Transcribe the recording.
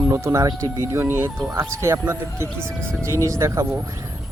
নতুন আরেকটি ভিডিও নিয়ে। তো আজকে আপনাদেরকে কিছু কিছু জিনিস দেখাবো।